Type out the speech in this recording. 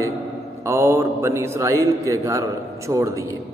और बनी इसराइल के घर छोड़ दिए।